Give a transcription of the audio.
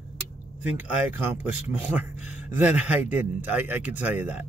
I think I accomplished more than I didn't. I can tell you that.